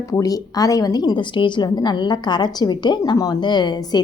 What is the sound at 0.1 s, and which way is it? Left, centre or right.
A woman's voice, left.